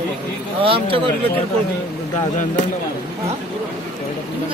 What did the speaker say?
आमच्या गाडीला किरकोळ.